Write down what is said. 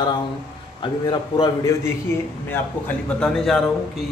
रहा हूँ। अभी मेरा पूरा वीडियो देखिए, मैं आपको खाली बताने जा रहा हूँ कि।